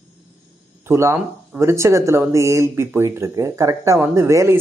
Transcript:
துலாம், விருச்சகத்தில் வந்து ஏஎல்பி போயிட்டுருக்கு. கரெக்டாக வந்து வேலை.